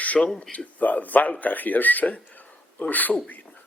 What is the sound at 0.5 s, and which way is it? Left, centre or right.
A man's voice, left.